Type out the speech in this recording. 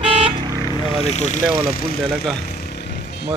دغه د کوټلۍ والا پل دی لکه.